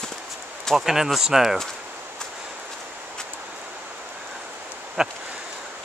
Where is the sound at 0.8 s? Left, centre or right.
Centre.